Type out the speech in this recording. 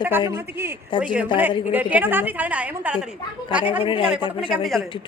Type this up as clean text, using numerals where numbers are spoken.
পারেনি, তার জন্য তাড়াতাড়ি করে কেটে ফেললো। কাটার পরে রায় তারপর সবাইকে একটু।